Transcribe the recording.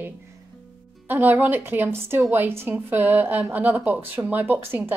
And ironically, I'm still waiting for another box from my Boxing Day.